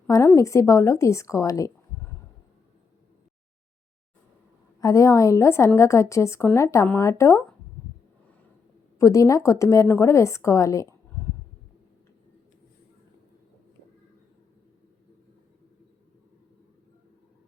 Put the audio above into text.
మనం మిక్సీ బౌల్లోకి తీసుకోవాలి. అదే ఆయిల్లో సన్నగా కట్ చేసుకున్న టమాటో, పుదీనా, కొత్తిమీరను కూడా వేసుకోవాలి.